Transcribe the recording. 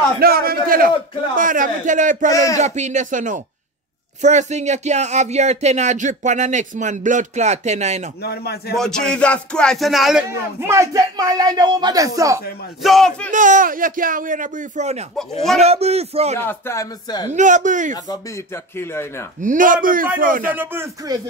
No, let me tell you. Bad, let me tell you a problem drop in there so now. First thing, you can't have your tenor drip on the next man blood clot tenor, you know. No, the man say, but Jesus Christ, and I let my take my line there over there, sir. So no, you can't wear no brief round here. No brief round here. Last time myself. No brief. I go beat your killer in here. No brief round here. No brief crazy.